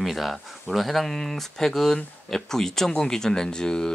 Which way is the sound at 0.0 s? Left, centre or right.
Centre.